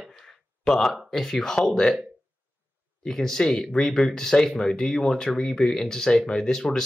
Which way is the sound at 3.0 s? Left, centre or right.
Centre.